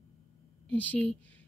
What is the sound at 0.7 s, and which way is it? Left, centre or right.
Speech, centre.